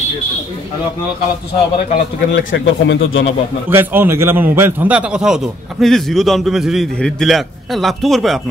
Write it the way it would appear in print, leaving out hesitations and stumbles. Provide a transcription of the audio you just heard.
আৰু আপোনালোকে কালাৰটো চাব পাৰে, কালাৰটো কেনে লাগিছে একবাৰ কমেণ্টত জনাব আপোনালোকে। গাইজ, অন হৈ গ'ল আমাৰ মোবাইল। ঠাণ্ডা এটা কথা হতো, আপুনি যে zero down payment যদি হেৰিত দিলাক, লাভটো কৰিব আপোনাৰ।